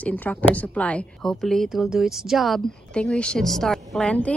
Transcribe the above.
In Tractor Supply. Hopefully it will do its job. I think we should start planting.